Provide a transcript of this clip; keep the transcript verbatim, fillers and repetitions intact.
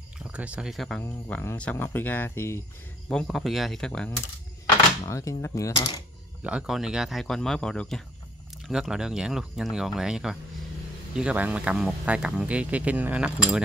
Ok, sau khi các bạn vặn xong ốc đi ra thì bốn con ốc đi ra thì các bạn mở cái nắp nhựa thôi, gỡ con này ra thay con mới vào được nha. Rất là đơn giản luôn, nhanh gọn lẹ nha các bạn. Chứ các bạn mà cầm một tay cầm cái cái cái nắp nhựa này.